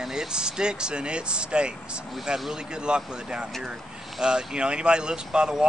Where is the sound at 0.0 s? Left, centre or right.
Centre.